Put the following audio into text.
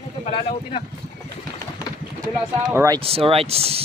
Palalautin na. Alright, alright.